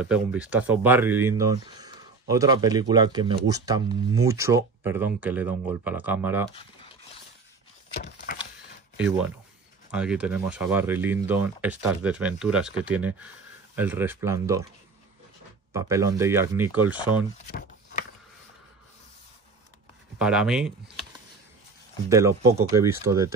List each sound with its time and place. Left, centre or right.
0.0 s speech: centre
7.9 s a sound: left
9.8 s speech: centre
15.7 s speech: centre
17.5 s a sound: left
20.2 s speech: centre
22.1 s speech: centre